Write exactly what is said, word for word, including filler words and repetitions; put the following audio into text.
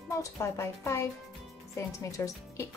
multiply by five centimetres equals.